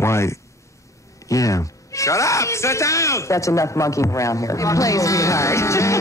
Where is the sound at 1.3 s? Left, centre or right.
Left.